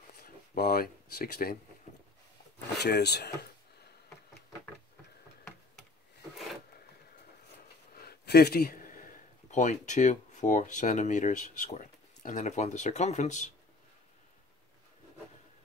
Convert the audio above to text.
By 16, which is 50.24 centimeters squared. And then if I want the circumference,